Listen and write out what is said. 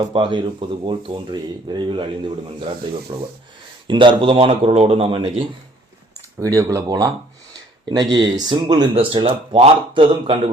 சிறப்பாக இருப்பது போல் தோன்றி விரைவில் அழிந்துவிடும் என்கிறார் தெய்வப்புலவர். இந்த அற்புதமான குரலோடு நாம் இன்னைக்கு வீடியோக்குள்ளே போகலாம். இன்றைக்கி சிம்பிள் இன்ட்ரெஸ்டில் பார்த்ததும் கண்டுபிடி.